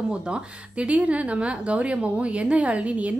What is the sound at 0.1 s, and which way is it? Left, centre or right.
A woman's voice, right.